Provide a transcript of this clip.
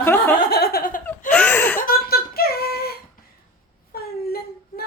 어떡해.